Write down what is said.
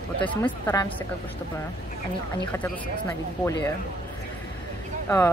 Вот, то есть мы стараемся, как бы, чтобы они хотят установить более